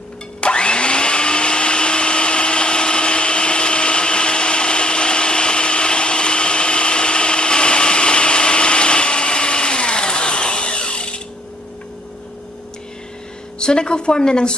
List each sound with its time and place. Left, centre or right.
0.4 s blender: left
13.6 s a woman's voice: left